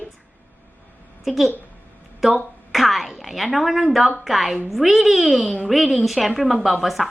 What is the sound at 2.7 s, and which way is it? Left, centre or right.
A woman's voice, centre.